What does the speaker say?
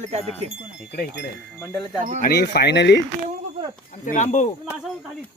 इकडे इकडे. आणि फायनली रामभाऊ.